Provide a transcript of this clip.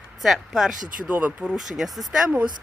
Це перше чудове порушення системи.